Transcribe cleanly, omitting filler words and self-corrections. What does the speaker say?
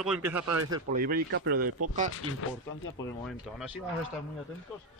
Algo empieza a aparecer por la ibérica, pero de poca importancia por el momento. Aún así vamos a estar muy atentos.